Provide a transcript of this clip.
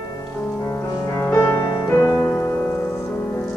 (no speech)